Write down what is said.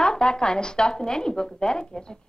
About that kind of stuff in any book of etiquette.